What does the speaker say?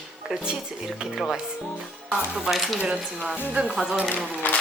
그리고 치즈 이렇게 들어가 있습니다. 또 말씀드렸지만 힘든 과정으로.